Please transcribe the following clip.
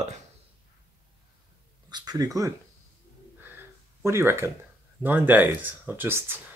Looks pretty good. What do you reckon? 9 days of just